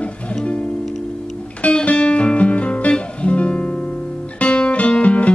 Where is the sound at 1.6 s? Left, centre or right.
Left.